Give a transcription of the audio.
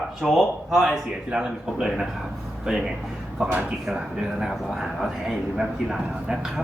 โช้คท่อไอเสียที่ร้านเรามีครบเลยนะครับ ก็ยังไงฝากร้านกิจกระลาด้วยนะครับเราหาเราแท้อย่าลืมแวะที่ร้านเรานะครับ